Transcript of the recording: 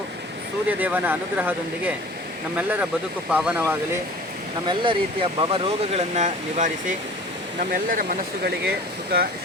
ಸೂರ್ಯದೇವನ ಅನುಗ್ರಹದೊಂದಿಗೆ ನಮ್ಮೆಲ್ಲರ ಬದುಕು ಪಾವನವಾಗಲಿ, ನಮ್ಮೆಲ್ಲ ರೀತಿಯ ಭವರೋಗಗಳನ್ನು ನಿವಾರಿಸಿ ನಮ್ಮೆಲ್ಲರ ಮನಸ್ಸುಗಳಿಗೆ ಸುಖ.